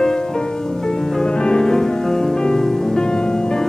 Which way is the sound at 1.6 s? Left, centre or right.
Centre.